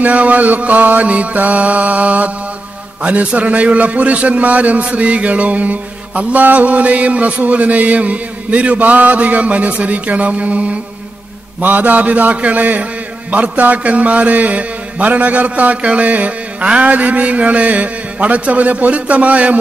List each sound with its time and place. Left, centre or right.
0.0 s a man's voice: right
11.6 s mantra: right
13.3 s a man's voice: right